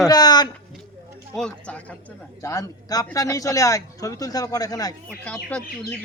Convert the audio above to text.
ইমরান, ও চা খাচ্ছে না। কাপটা নিয়ে চলে আয়, ছবি তুলতে হবে পরে এখানে আয়। ও কাপটা তুলি।